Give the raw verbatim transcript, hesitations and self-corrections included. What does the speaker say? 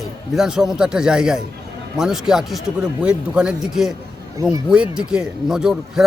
বিধানসভার মতো একটা জায়গায় মানুষকে আকৃষ্ট করে বইয়ের দোকানের দিকে এবং বইয়ের দিকে নজর ফেরা।